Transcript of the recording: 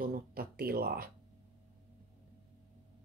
Tilaa.